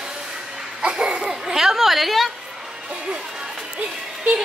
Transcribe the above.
Heel mooi, Lydia.